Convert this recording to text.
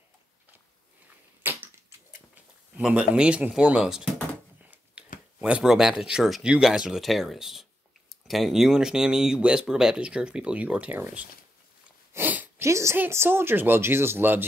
But least and foremost, Westboro Baptist Church, you guys are the terrorists. Okay, you understand me? You Westboro Baptist Church people, you are terrorists. Jesus hates soldiers. Well, Jesus loves